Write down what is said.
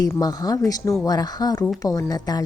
ಮಹಾವಿಷ್ಣು ವರಾಹ ರೂಪವನ್ನು ತಾಳಿ.